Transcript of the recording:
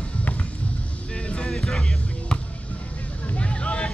It's in, it's in.